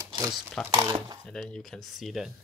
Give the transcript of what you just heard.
Just plug it in and then you can see that.